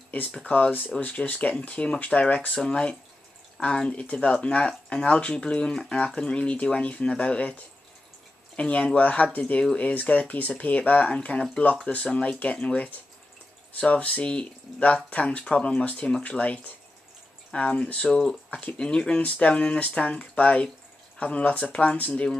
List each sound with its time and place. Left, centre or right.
0.5 s speech: left
8.5 s speech: left